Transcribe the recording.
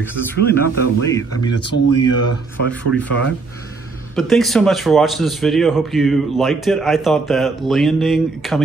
Because it's really not that late. I mean, it's only 5:45. But thanks so much for watching this video. Hope you liked it. I thought that landing, coming